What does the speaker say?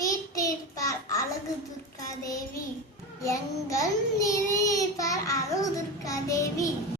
வீற்றிருப்பார் அழகு துர்காதேவி. எங்கள் நிறைப்பார் அழகு துர்காதேவி.